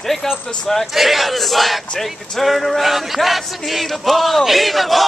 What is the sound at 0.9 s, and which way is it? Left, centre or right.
Speech, centre.